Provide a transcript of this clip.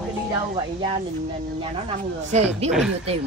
Đi đâu vậy? Gia đình nhà nó 5 người. Xe biết bao nhiêu tiền.